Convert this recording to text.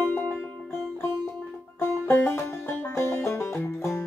(no speech)